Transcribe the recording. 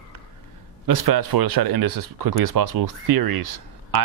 Let's fast forward. Let's try to end this as quickly as possible. Theories.